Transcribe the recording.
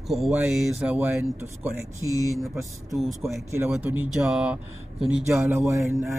Kurt Owens lawan Scott Adkins, lepas tu Scott Adkins lawan Tony Jaa, Tony Jaa lawan